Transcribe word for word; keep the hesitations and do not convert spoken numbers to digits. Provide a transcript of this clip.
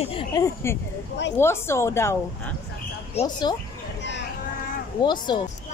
Woso daw. Ha? Woso? Woso.